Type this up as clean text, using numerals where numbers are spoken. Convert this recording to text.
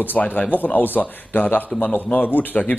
2, 3 Wochen aussah. Da dachte man noch, na gut, da gibt